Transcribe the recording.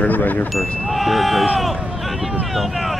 Heard it right here first. Garrett Grayson. Look at this dunk.